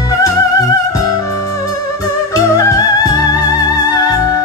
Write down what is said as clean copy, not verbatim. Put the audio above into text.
(no speech)